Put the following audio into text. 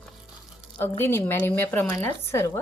अगदी निम्म्या निम्म्या प्रमाणात सर्व.